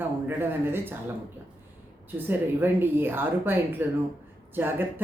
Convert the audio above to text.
ఉండడం అనేది చాలా ముఖ్యం. చూసారు, ఇవ్వండి ఈ 6 పాయింట్లను జాగ్రత్తగా.